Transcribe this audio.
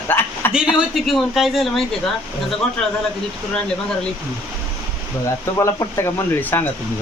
दिली होती घेऊन, काय झालं माहितीये का, त्याचा घोटाळा झाला की नीट करून आणले भंगाराला इकली. बघा, तुम्हाला पटतं का मंडळी, सांगा तुम्ही.